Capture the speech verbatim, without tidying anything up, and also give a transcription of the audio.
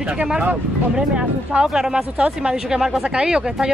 Dicho que Marco, hombre, me ha asustado, claro, me ha asustado si me ha dicho que Marco se ha caído, que está.